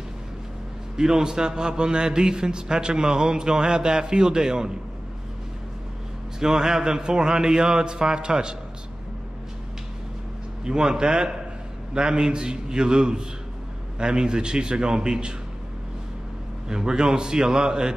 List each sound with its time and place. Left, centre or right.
0.9 s a man's voice: centre
6.4 s a man's voice: centre
10.6 s a man's voice: right
16.6 s a man's voice: right